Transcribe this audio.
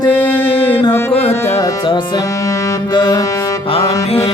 ते नको त्याचा संग. आम्ही.